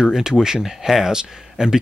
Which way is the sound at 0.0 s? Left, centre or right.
Centre.